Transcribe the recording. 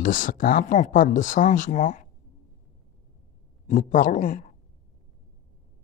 Quand on parle de changement, nous parlons.